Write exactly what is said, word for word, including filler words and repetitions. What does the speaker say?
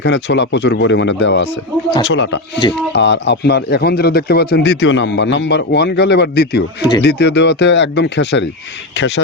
এখানে ছোলা প্রচুর পরিমাণে দেওয়া আছে, ছোলাটা। জি। আর আপনার এখন যেটা দেখতে পাচ্ছেন দ্বিতীয় number, number one গেল, এবার দ্বিতীয়। জি। দ্বিতীয় দেওয়াতে একদম খেসারি খেসারি।